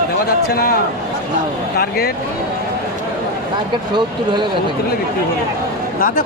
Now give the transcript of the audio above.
দেওয়া যাচ্ছে না। টার্গেট? টার্গেট 70 হলে। 70 হলে বিক্রি হবে। দাঁতে।